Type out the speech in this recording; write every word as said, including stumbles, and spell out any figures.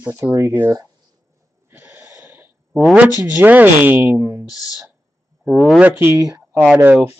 For three here. Richie James, rookie auto.